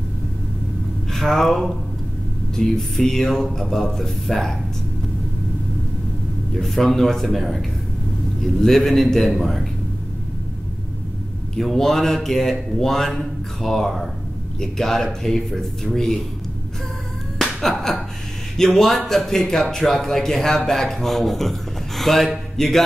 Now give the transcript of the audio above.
How do you feel about the fact you're from North America, you're living in Denmark, you wanna get one car, you gotta pay for three? You want the pickup truck like you have back home, but you got.